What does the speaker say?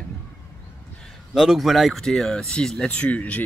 Non, donc voilà, écoutez, si là-dessus,